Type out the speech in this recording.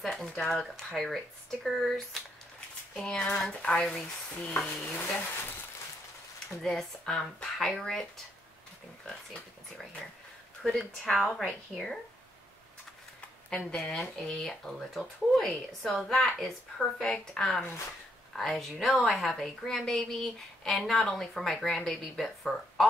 And Doug pirate stickers. And I received this pirate, I think, let's see if you can see right here, hooded towel right here. And then a little toy. So that is perfect. As you know, I have a grandbaby, and not only for my grandbaby, but for all